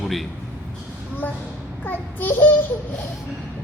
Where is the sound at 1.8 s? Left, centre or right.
Left.